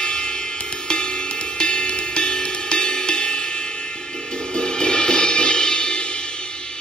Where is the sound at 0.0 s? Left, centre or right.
Left.